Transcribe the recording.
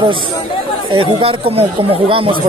Jugar como jugamos.